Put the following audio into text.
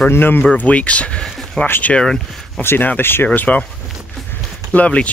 For a number of weeks last year and obviously now this year as well. Lovely.